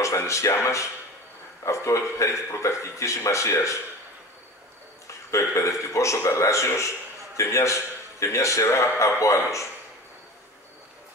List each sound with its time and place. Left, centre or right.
0.0 s speech: left
5.3 s speech: left